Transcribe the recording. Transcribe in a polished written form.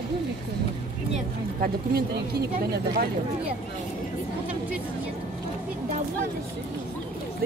Нет. А документы никакие никуда не отдавали? Нет. Там что-то нет. Да вон.